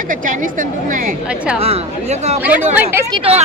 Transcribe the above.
Chinese tandoor नाही. अच्छा. हा, एक म्हणजे तू म्हणतेस की तो.